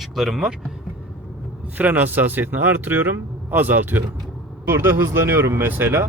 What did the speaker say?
Işıklarım var. Fren hassasiyetini artırıyorum, azaltıyorum. Burada hızlanıyorum mesela.